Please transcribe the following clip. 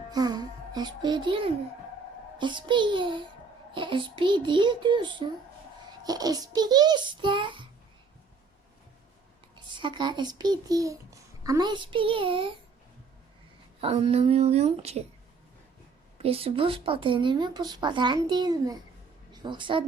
Ha, SP değil mi? SP. SP değil diyorsun. SP işte. Şaka, SP değil. Ama SP. Anlamıyorum ki. Burası buz pateni mi, buz pateni değil mi? Yoksa